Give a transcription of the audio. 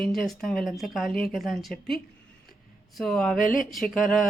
ఏం చేస్తాం, వీళ్ళంతా ఖాళీయే కదా అని చెప్పి. సో ఆవేళే షికారా.